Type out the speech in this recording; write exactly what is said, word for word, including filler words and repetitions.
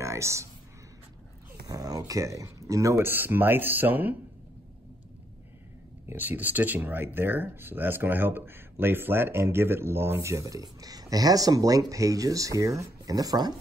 Nice. Okay, you know it's Smyth sewn. You can see the stitching right there. So that's gonna help lay flat and give it longevity. It has some blank pages here in the front.